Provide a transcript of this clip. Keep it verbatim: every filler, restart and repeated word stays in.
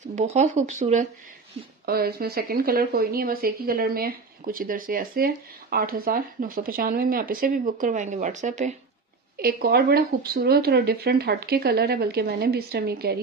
बहुत खूबसूरत। और इसमें सेकंड कलर कोई नहीं है, बस एक ही कलर में है, कुछ इधर से ऐसे है। आठ हज़ार नौ सौ पचानवे में आप इसे भी बुक करवाएंगे व्हाट्सएप पे। एक और बड़ा खूबसूरत और डिफरेंट हट के कलर है, बल्कि मैंने भी इस टाइम ये कैरी।